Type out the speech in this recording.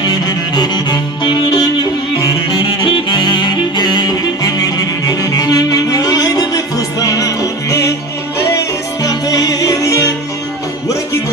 Άιντε με φουστάνι μες στα φέρια.